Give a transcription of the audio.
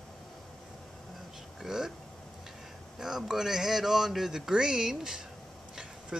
That's good. Now I'm going to head on to the greens. For